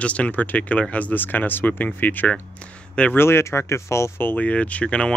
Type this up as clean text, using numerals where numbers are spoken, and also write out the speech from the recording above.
Just in particular has this kind of swooping feature. They have really attractive fall foliage. You're going to